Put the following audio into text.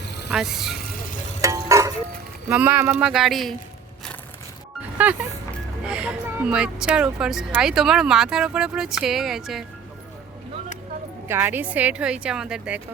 আসছি। মাম্মা মাম্মা গাড়ি মচ্ছার উপর, হাই তোমার মাথার উপরে পুরো ছেয়ে গেছে। গাড়ি সেট হয়েছে আমাদের, দেখো।